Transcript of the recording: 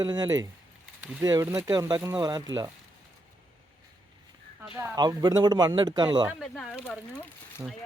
കഴിഞ്ഞാലേ ഇത് എവിടുന്നൊക്കെ ഉണ്ടാക്കുന്നത് പറയാൻ പറ്റില്ല. ഇവിടുന്ന് ഇങ്ങോട്ട് മണ്ണെടുക്കാനുള്ളതാ. വരുന്ന ആള് പറഞ്ഞു.